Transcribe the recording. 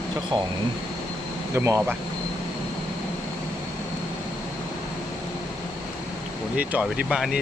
เจ้าของ เดอะมอลล์ปะ โหนี่จอดไว้ที่บ้านนี่